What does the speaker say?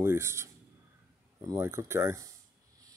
East. I'm like, okay.